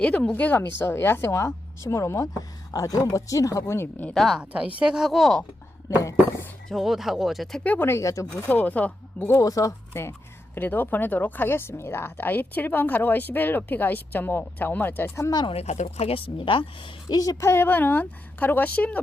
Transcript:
얘도 무게감 있어요. 야생화 심어놓으면 아주 멋진 화분입니다. 자, 이 색하고 네, 저것하고 저 택배 보내기가 좀 무거워서 네, 그래도 보내도록 하겠습니다. 자, 27번 가로가 21, 높이가 20.5. 자, 5만원짜리 3만원에 가도록 하겠습니다. 28번은 가로가 10,